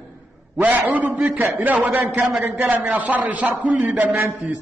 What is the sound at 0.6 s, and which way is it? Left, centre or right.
A man's voice, right.